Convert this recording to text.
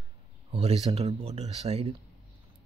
Horizontal border side.